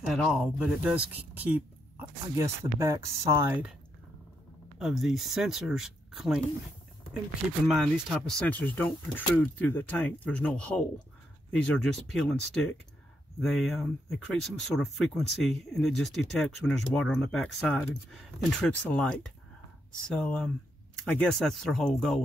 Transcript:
at all, but it does keep, I guess, the back side of these sensors clean. And keep in mind, these type of sensors don't protrude through the tank. There's no hole. These are just peel and stick. They create some sort of frequency, and it just detects when there's water on the back side and trips the light. So I guess that's their whole goal.